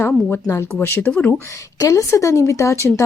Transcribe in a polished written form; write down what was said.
34 ವರ್ಷದವರು ಕೆಲಸದ ನಿಮಿತ್ತ.